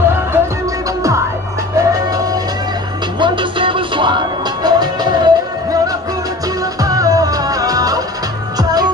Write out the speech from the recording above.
Baby we gon' ride. 1 2 7 squad. 널 앞으로 찔러봐.